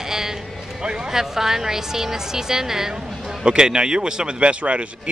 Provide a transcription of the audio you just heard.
And have fun racing this season. And okay, now you're with some of the best riders